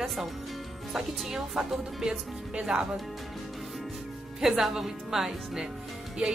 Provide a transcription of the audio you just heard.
Só que tinha o fator do peso que pesava muito mais, né? E aí